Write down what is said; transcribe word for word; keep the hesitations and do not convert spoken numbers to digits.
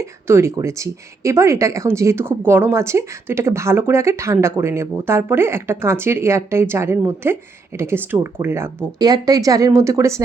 তৈরি করেছি। এবার এটা এখন যেহেতু খুব গরম আছে, তো এটাকে ভালো করে আগে ঠান্ডা করে নেব। তারপরে একটা কাঁচের এয়ারটাইট জারের মধ্যে এটাকে স্টোর করে রাখবো। এয়ারটাইট জারের মধ্যে করে।